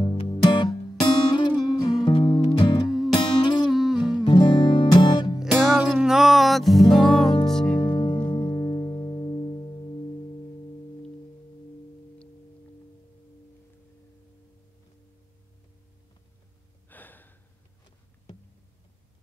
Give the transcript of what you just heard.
Eleanor Thornton.